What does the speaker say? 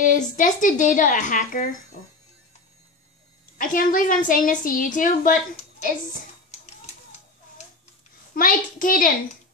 Is Dested Data a hacker? I can't believe I'm saying this to YouTube, but it's... Mike, Caden.